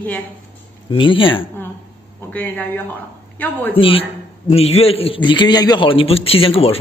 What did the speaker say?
天。明天？嗯，我跟人家约好了，要不我你跟人家约好了，你不提前跟我说？